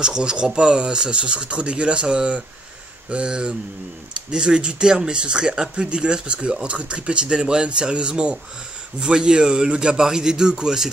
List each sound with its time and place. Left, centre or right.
0.0 s speech: centre